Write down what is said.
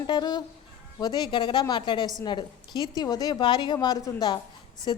అంటారు? ఉదయ్ గడగడా మాట్లాడేస్తున్నాడు. కీర్తి ఉదయ్ భార్యగా మారుతుందా?